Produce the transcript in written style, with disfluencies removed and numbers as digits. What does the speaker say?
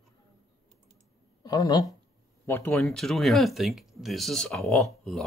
I don't know. What do I need to do here? I think this is our